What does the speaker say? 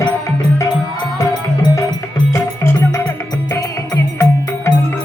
தந்தேன் என்.